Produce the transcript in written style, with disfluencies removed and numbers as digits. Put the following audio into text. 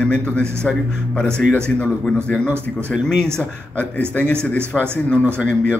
Elementos necesarios para seguir haciendo los buenos diagnósticos. El MINSA está en ese desfase, no nos han enviado.